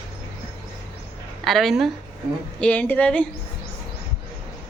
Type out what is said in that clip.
అరవింద్, ఏంటిది అది?